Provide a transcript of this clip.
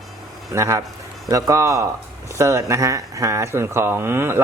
นะครับ แล้วก็ search นะฮะ หาส่วนของ